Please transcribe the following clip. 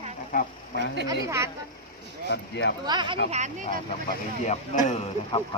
นะครับ มา อธิษฐานก่อน ต้านเหยียบนะครับ ถ้าบ่ได้เหยียบเน่อนะครับ